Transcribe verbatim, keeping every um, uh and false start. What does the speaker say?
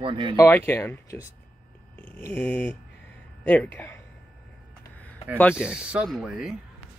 One hand. Oh, I can. Just... There we go. And Plugged in. Suddenly...